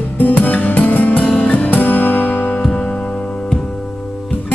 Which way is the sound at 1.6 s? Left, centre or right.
Left.